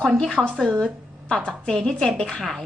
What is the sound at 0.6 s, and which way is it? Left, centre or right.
A woman's voice, centre.